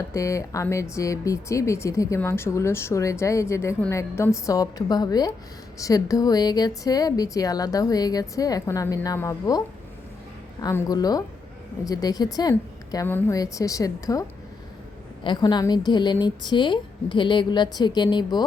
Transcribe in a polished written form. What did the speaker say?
যাতে আমের যে বিচি বিচি থেকে মাংসগুলো সরে যায়। এই যে দেখুন, একদম সফটভাবে সেদ্ধ হয়ে গেছে, বিচি আলাদা হয়ে গেছে। এখন আমি নামাবো আমগুলো। এই যে দেখেছেন কেমন হয়েছে সেদ্ধ। এখন আমি ঢেলে নিচ্ছি, ঢেলে এগুলো ছেঁকে নিব।